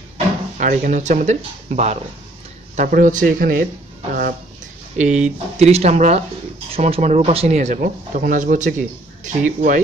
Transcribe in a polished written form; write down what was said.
আর এখানে হচ্ছে আমাদের 12। তারপরে হচ্ছে এখানে এই 30টা আমরা সমান সমানের পাশে নিয়ে যাব, তখন আসবে হচ্ছে কি 3y।